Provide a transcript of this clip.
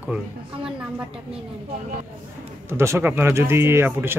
করবেন। আমার নাম্বারটা আপনি নেন। তো দর্শক, আপনারা যদি এই আপুটির সাথে